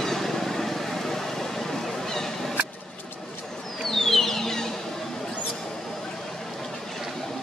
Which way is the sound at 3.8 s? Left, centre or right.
Centre.